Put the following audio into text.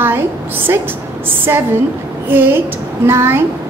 5, 6, 7, 8, 9.